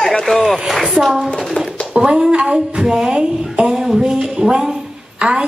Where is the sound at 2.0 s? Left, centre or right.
Centre.